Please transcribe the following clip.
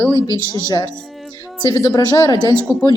Більшість жертв. Це відображає радянську політику.